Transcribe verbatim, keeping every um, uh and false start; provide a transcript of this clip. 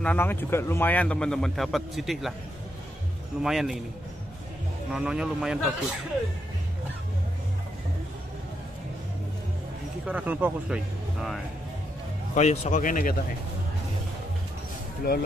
Nanangnya juga lumayan teman-teman, dapat sidik lah. Lumayan ini. Nonongnya lumayan bagus. Iki kok ora gelem fokus kowe. Nah. Kaya saka kene ketoke. Lho.